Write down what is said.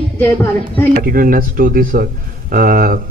Jai Bharat. Attitudeness to this.